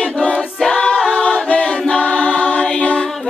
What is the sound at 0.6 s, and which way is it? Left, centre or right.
A capella, centre.